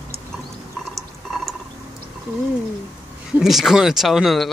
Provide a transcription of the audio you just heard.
He's going to town on it.